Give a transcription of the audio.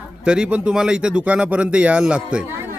तरी पण तुम्हाला इथे दुकानापर्यंत यायला लागतोय.